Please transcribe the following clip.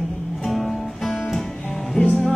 It isn't.